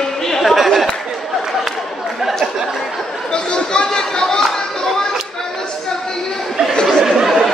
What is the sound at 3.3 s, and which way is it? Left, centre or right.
Chatter, left.